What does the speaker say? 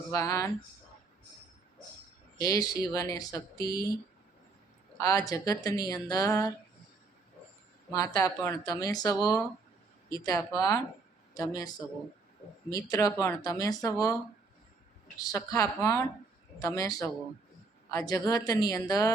ભગવાન, હે શિવ અને શક્તિ, આ જગતની અંદર માતા પણ તમે સવો, પિતા પણ તમે સવો, મિત્ર પણ તમે સવો, સખા પણ તમે સવો. આ જગતની અંદર.